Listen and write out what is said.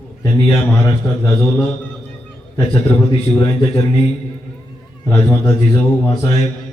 त्यांनी या महाराष्ट्रात गाजवलं. त्या छत्रपती शिवरायांच्या चरणी, राजमाता जिजाऊ मासाहेब.